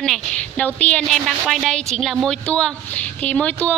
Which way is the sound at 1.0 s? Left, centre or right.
Centre.